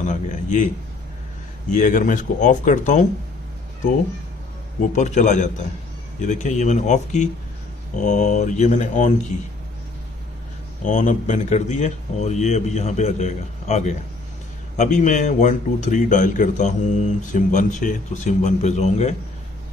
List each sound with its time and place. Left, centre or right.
0.0 s speech: left
1.7 s speech: left
4.9 s a man's voice: left
10.9 s a man's voice: left